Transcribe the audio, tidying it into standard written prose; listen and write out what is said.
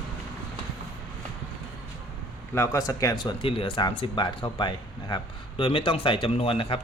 เราก็สแกนส่วนที่เหลือ 30 บาทเข้าไปนะครับ โดยไม่ต้องใส่จำนวนนะครับ